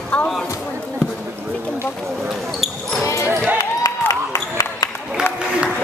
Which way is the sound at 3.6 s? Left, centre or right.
Left.